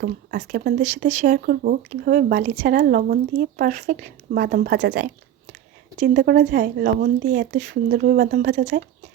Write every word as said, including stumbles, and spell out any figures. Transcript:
আজকে আপনাদের সাথে শেয়ার করব কিভাবে বালি ছাড়া লবণ দিয়ে পারফেক্ট বাদাম ভাজা যায়। চিন্তা করা যায় লবণ দিয়ে এত সুন্দরভাবে বাদাম ভাজা যায়?